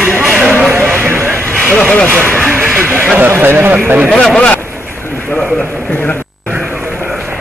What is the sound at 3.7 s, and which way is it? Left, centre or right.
Speech, right.